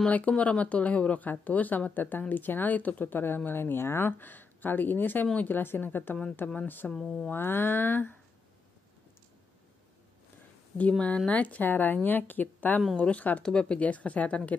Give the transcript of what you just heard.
Assalamualaikum warahmatullahi wabarakatuh. Selamat datang di channel YouTube Tutorial Milenial. Kali ini saya mau jelasin ke teman-teman semua gimana caranya kita mengurus kartu BPJS Kesehatan kita.